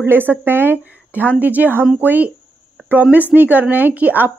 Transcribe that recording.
ले सकते हैं। ध्यान दीजिए, हम कोई प्रॉमिस नहीं कर रहे हैं कि आप।